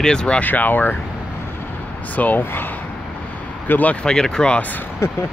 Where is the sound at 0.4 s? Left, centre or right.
Left.